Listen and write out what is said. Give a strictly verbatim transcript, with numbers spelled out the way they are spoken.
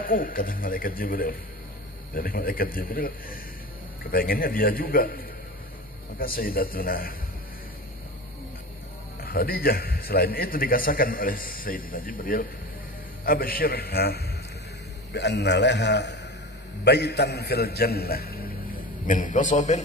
Kata malaikat Jibril. Dari malaikat Jibril kepengennya dia juga. Maka Sayyidatuna Khadijah selain itu dikatakan oleh Sayyidina Jibril, absyirha bi anna laha baitan fil jannah min qasabin.